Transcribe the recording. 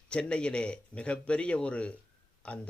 சென்னையிலே மிகப்பெரிய ஒரு அந்த